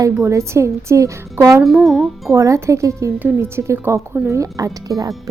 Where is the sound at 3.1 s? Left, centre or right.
Right.